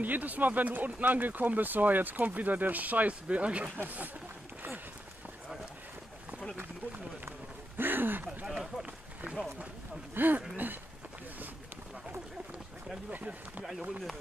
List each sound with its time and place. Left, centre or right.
0.0 s speech: right
3.7 s speech: right
7.2 s run: right
8.5 s speech: centre
10.1 s speech: right
13.1 s speech: right
13.7 s speech: centre